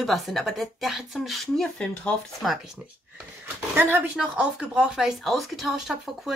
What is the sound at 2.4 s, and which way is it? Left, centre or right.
Speech, centre.